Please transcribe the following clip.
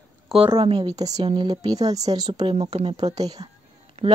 Corro a mi habitación y le pido al Ser Supremo que me proteja. Lo